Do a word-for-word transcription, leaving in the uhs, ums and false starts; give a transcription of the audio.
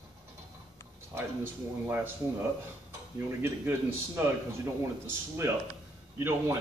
Tighten this one last one up. You wanna get it good and snug because you don't want it to slip. You don't want it.